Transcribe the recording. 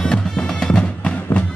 (no speech)